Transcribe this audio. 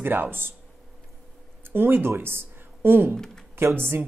Graus. 1 e 2. 1, que é o